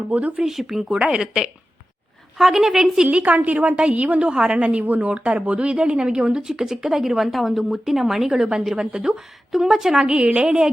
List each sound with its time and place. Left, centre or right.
0.4 s speech: centre
1.0 s speech: centre
3.1 s a woman's voice: right
4.4 s speech: centre
4.6 s a woman's voice: right; by 10.2 s centre
10.2 s speech: right